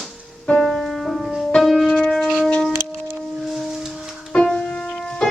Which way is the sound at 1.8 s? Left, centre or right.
Centre.